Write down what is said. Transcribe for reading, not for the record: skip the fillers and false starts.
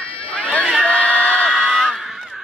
こんにちは。